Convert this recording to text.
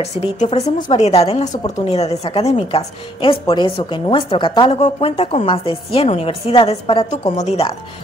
Te ofrecemos variedad en las oportunidades académicas. Es por eso que nuestro catálogo cuenta con más de 100 universidades para tu comodidad.